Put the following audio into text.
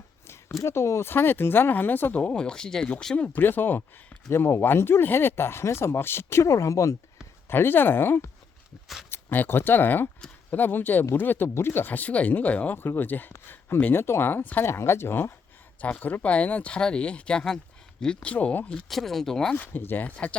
우리가 또 산에 등산을 하면서도 역시 이제 욕심을 부려서 이제 뭐 완주를 해냈다 하면서 막 10km를 한번 달리잖아요. 네, 걷잖아요. 그러다 보면 이제 무릎에 또 무리가 갈 수가 있는 거예요. 그리고 이제 한 몇 년 동안 산에 안 가죠. 자, 그럴 바에는 차라리 그냥 한 1km, 2km 정도만 이제 살짝.